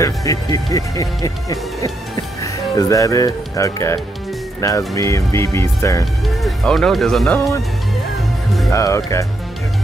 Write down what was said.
Is that it? Okay. Now it's me and BB's turn. Oh no, there's another one? Oh, okay.